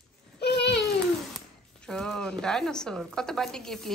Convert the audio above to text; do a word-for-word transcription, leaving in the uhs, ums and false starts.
Drone, dinosaur. কত birthday gift.